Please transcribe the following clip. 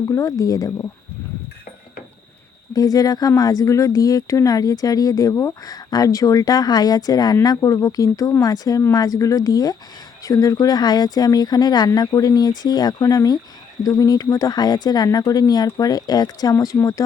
গুলো দিয়ে দেব। ভেজে রাখা মাছগুলো দিয়ে একটু নাড়িয়ে চাড়িয়ে দেব। আর ঝোলটা হাই আঁচে রান্না করব, কিন্তু মাছগুলো দিয়ে সুন্দর করে হাই আঁচে আমি এখানে রান্না করে নিয়েছি। এখন আমি 2 মিনিট মতো হাই আঁচে রান্না করে নেওয়ার পরে 1 চামচ মতো।